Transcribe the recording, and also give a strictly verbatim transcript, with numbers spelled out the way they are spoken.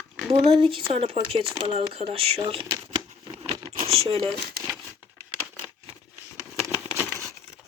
Bundan iki tane paket var arkadaşlar. Şöyle.